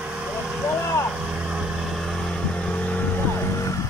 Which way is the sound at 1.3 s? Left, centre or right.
Centre.